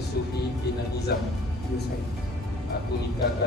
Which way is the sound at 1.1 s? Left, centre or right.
Left.